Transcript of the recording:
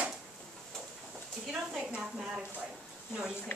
If you don't think mathematically, you know, you think